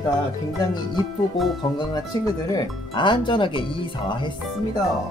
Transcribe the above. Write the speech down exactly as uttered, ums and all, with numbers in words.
굉장히 이쁘고 건강한 친구들을 안전하게 이사했습니다.